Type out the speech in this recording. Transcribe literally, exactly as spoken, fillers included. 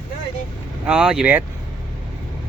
เลยนี่ อ๋อยี่เบส.